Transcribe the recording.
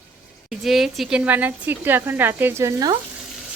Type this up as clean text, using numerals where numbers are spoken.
এই যে চিকেন বানাচ্ছি একটু এখন রাতের জন্য।